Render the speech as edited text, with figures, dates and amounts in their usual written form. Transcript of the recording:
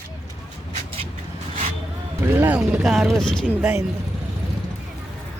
ஃபுல்லாக உங்களுக்கு ஹார்வெஸ்டிங் தான் இந்த.